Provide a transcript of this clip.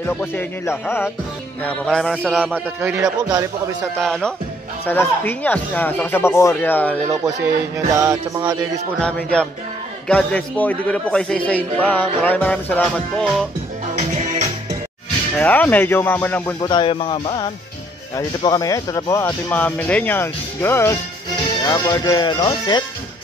Hello po sa inyo lahat. Kaya po, maraming maraming salamat. At kanina po, galing po kami sa Las Piñas, sa Bacoor. Hello po sa inyo lahat. Sa mga attendees po namin dyan. God bless po. Hindi ko na po kayo isa-isahin pa. Maraming maraming salamat po. Kaya medyo umamon po tayo mga ma'am. Kaya dito po kami. Ito na po ating mga millennials, girls. Kaya for the set.